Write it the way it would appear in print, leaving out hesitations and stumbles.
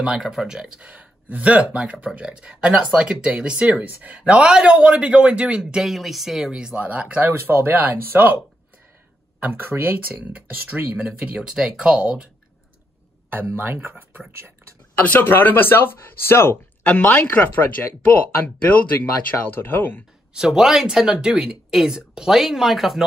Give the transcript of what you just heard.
Minecraft Project. The Minecraft Project. And that's like a daily series. Now, I don't want to be going doing daily series like that because I always fall behind. So, I'm creating a stream and a video today called A Minecraft Project. I'm so proud of myself. So, a Minecraft project, but I'm building my childhood home. So what I intend on doing is playing Minecraft.